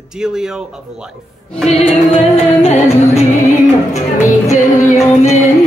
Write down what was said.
Dealio of life.